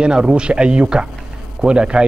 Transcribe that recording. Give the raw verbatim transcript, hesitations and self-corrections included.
Yana rushe ayyuka ko da ka.